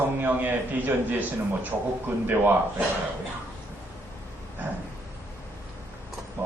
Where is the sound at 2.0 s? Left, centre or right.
Right.